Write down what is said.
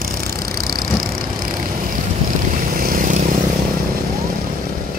(no speech)